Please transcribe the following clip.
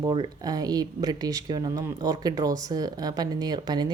ഈ British ക്യൂനെന്നും orchid rose, പനിനീർ.